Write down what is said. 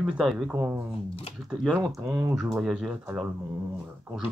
Il m'est arrivé il y a longtemps, je voyageais à travers le monde, quand je